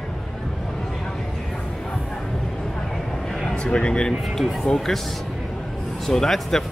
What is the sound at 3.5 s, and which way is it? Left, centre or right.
Speech, centre.